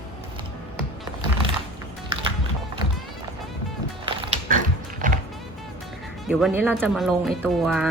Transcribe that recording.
เดี๋ยววันนี้เราจะมาลงไอตัว